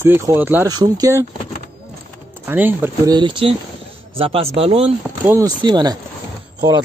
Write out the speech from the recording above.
Suyak holatlari shumka. Qani bir ko'raylikchi. Zapas balon полностью mana. Holat.